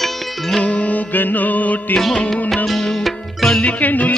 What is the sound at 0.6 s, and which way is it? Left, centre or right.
Music, left.